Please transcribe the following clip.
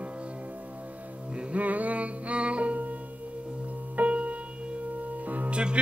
To